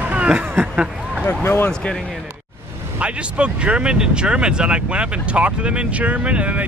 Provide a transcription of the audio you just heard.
Look, no one's getting in. I just spoke German to Germans. I went up and talked to them in German, and then they